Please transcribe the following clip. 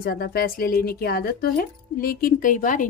ज़्यादा फैसले लेने की आदत तो है, लेकिन कई बार।